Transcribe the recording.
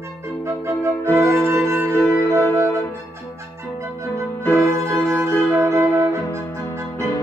(no speech)